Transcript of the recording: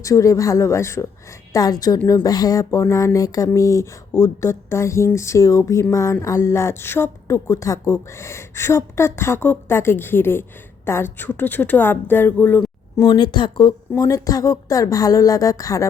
জুড়ে ভালোবাসো। তার জন্য বেহায়াপনা, ন্যাকামি, উদ্যত্তা, হিংসে, অভিমান, আহ্লাদ সবটুকু থাকুক, সবটা থাকুক তাকে ঘিরে। তার ছোট ছোট আবদারগুলো মনে থাকুক, মনে থাকুক তার ভালো লাগা খারাপ।